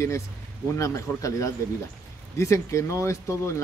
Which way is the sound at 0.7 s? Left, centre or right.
Left.